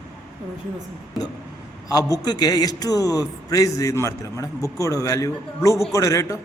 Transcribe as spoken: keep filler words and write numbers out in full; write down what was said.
ಶ್ರೀನಿವಾಸ್ ಅಂತ. ಆ ಬುಕ್ಕಕ್ಕೆ ಎಷ್ಟು ಪ್ರೈಸ್ ಇದು ಮಾಡ್ತೀರಾ ಮೇಡಮ್? ಬುಕ್ಕೋಡ value, blue ಬುಕ್ಕೋಡ rate?